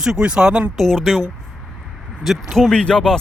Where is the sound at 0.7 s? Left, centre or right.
Centre.